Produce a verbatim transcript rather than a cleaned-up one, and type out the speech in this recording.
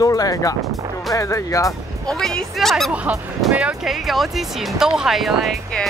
都靚㗎，做咩啫而家？我嘅意思係話未有企鵝之前都係靚嘅。